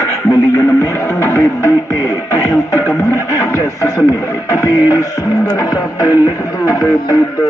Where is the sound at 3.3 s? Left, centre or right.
Left.